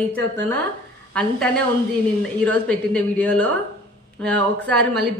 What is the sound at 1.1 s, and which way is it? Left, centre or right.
A woman's voice, centre.